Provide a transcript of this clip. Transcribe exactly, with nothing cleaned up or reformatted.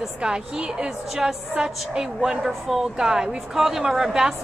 This guy, he is just such a wonderful guy. We've called him our ambassador.